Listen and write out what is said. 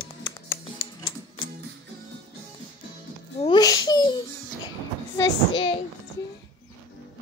Уй, соседи.